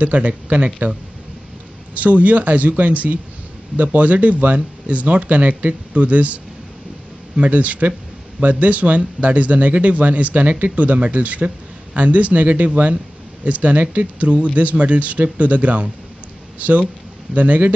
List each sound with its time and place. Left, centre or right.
0.0 s speech: right
2.0 s speech: right